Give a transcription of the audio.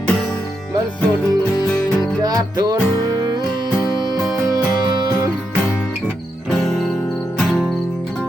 มันสุด จะทน